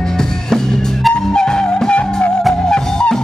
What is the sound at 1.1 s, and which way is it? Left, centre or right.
Music, centre.